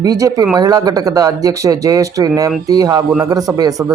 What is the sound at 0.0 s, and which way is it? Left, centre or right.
Speech, centre.